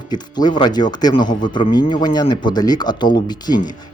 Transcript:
Під вплив радіоактивного випромінювання неподалік атолу Бікіні.